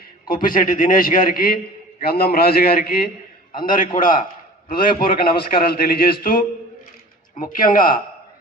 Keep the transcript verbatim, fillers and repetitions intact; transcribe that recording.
కొప్పిశెట్టి దినేష్ గారికి, గంధం రాజు గారికి అందరికి కూడా హృదయపూర్వక నమస్కారాలు తెలియజేస్తూ, ముఖ్యంగా.